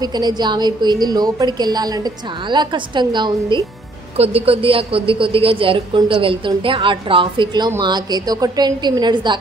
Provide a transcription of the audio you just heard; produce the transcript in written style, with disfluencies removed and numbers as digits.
అనేది జామ్ అయిపోయింది. లోపలికి వెళ్ళాలంటే చాలా కష్టంగా ఉంది. కొద్ది కొద్దిగా కొద్ది కొద్దిగా జరుపుకుంటూ వెళ్తుంటే ఆ ట్రాఫిక్లో మాకైతే ఒక 20 మినిట్స్ దాకా.